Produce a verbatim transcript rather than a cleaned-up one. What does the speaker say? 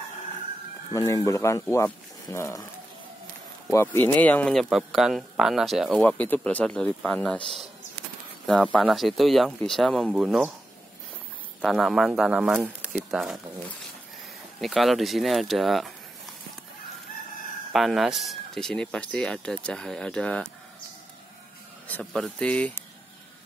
menimbulkan uap. Nah, uap ini yang menyebabkan panas ya. Uap itu berasal dari panas. Nah, panas itu yang bisa membunuh tanaman-tanaman kita. Ini kalau di sini ada panas, di sini pasti ada cahaya, ada seperti.